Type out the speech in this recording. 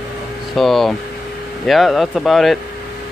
So yeah, that's about it.